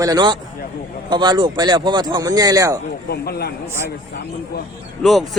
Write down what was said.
ไปแล้วเนาะ เพราะว่าลูกไปแล้ว เพราะว่าท้องมันใหญ่แล้ว ลูกเบิ่มพันล้าน ผมขายไป 30,000 กว่า ลูก